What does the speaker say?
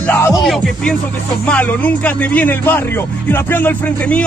Obvio que pienso que sos malo, nunca te vi en el barrio y rapeando al frente mío.